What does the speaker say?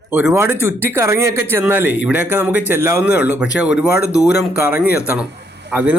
ഒരുപാട് ചുറ്റിക്കറങ്ങിയൊക്കെ ചെന്നാലേ ഇവിടെയൊക്കെ നമുക്ക് ചെല്ലാവുന്നതേ ഉള്ളൂ. പക്ഷേ ഒരുപാട് ദൂരം കറങ്ങി എത്തണം. അതിന്.